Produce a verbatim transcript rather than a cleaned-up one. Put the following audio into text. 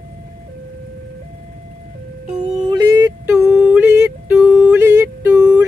Tulit, tulit, tulit, tulit.